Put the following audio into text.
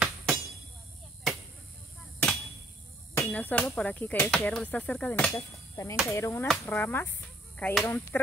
Y no solo por aquí cayó este árbol, está cerca de mi casa. También cayeron unas ramas, cayeron tres.